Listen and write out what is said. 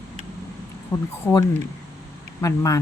ข้นๆ มันๆ